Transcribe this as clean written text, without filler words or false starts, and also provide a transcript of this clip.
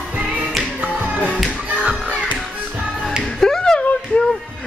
Is that gonna kill me?